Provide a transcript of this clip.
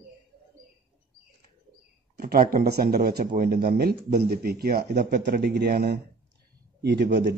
പ്രൊട്രാക്ടറിന്റെ centre വെച്ച പോയിന്റും തമ്മിൽ ബന്ധിപ്പിക്കുക. ഇതപ്പോൾ എത്ര ഡിഗ്രിയാണ്? 20.